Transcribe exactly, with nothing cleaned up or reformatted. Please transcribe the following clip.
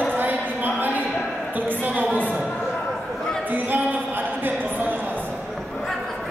Қайып Иманғали, Түркістан облысы. Тұйғанов Әділбек, Қостанай қаласы.